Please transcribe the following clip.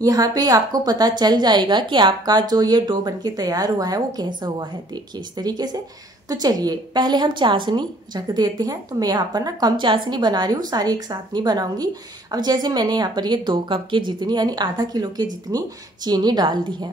यहाँ पे आपको पता चल जाएगा कि आपका जो ये डो बनके तैयार हुआ है वो कैसा हुआ है। देखिए इस तरीके से। तो चलिए पहले हम चाशनी रख देते हैं। तो मैं यहाँ पर ना कम चाशनी बना रही हूँ, सारी एक साथ नहीं बनाऊंगी। अब जैसे मैंने यहाँ पर ये 2 कप के जितनी यानी आधा किलो के जितनी चीनी डाल दी है।